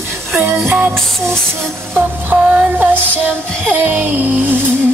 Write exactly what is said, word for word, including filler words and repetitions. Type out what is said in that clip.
Relax and sip upon the champagne.